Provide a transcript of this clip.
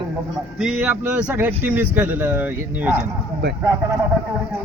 ती आपलं सगळ्या टीमनेच केलेलं हे नियोजन. बर.